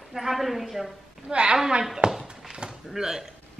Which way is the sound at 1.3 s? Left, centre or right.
Right.